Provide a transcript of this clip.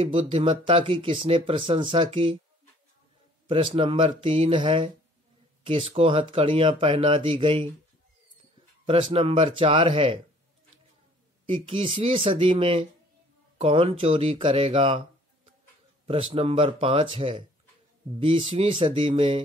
बुद्धिमत्ता की किसने प्रशंसा की? प्रश्न नंबर 3 है, किसको हथकड़ियां पहना दी गई? प्रश्न नंबर 4 है, 21वीं सदी में कौन चोरी करेगा? प्रश्न नंबर 5 है, 20वीं सदी में।